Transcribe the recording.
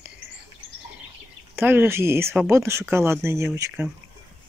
Также и свободно шоколадная девочка.